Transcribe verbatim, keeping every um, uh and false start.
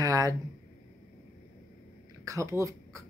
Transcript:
Had a couple of